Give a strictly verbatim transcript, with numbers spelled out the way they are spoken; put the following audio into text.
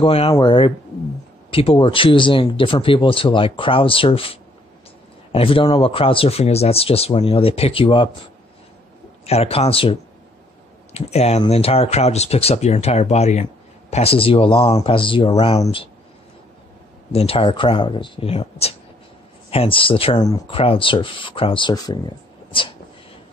Going on where people were choosing different people to like crowd surf. And if you don't know what crowd surfing is, that's just when, you know, they pick you up at a concert and the entire crowd just picks up your entire body and passes you along, passes you around the entire crowd, you know. Hence the term crowd surf, crowd surfing.